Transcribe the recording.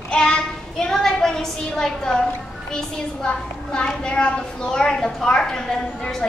And you know, like when you see like the feces lying there on the floor in the park, and then there's like